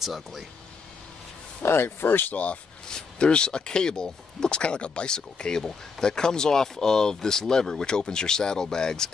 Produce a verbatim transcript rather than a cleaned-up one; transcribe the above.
It's ugly. All right, first off, there's a cable, looks kind of like a bicycle cable, that comes off of this lever which opens your saddlebags.